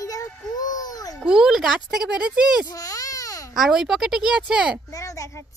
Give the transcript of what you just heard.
কুল গাছ থেকে পেরেছিস? আর ওই পকেটে কি আছে? দাঁড়াও দেখাচ্ছি।